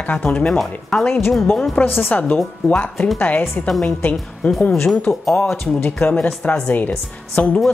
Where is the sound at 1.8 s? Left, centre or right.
Left.